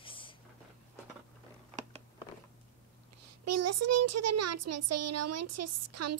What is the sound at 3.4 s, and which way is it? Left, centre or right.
A child's voice, right.